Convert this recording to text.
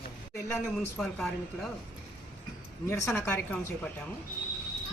Yellandu municipal కార్మికుల నిరసన కార్యక్రమం చేపట్టాము.